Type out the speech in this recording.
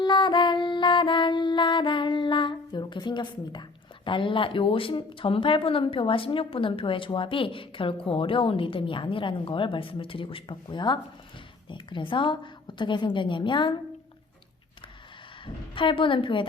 랄라랄라랄라랄라 이렇게 생겼습니다. 랄라 요 전 8분음표와 16분음표의 조합이 결코 어려운 리듬이 아니라는 걸 말씀을 드리고 싶었고요. 네, 그래서 어떻게 생겼냐면 8분음표에다.